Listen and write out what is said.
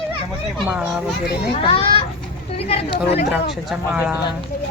माळा वगैरे नाही का, रुद्राक्षाच्या माळा.